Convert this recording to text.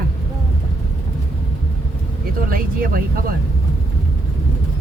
એ તો લઈ જઈએ ભાઈ, ખબર.